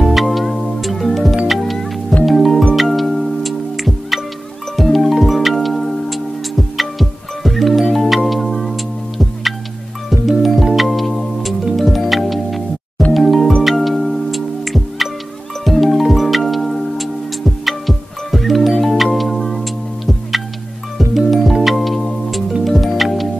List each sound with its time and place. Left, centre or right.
0.0 s music: centre
10.0 s music: centre